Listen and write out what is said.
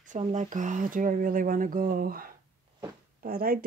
So I'm like, oh, do I really want to go? But I